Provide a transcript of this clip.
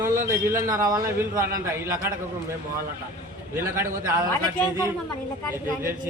వీళ్ళన్నా రావాలన్నా వీళ్ళు రాలంట. వీళ్ళ కాడకు మేము పోవాలంట. వీళ్ళ కాడికి పోతే ఆధార్ కార్డు ఇది, తెలిసి.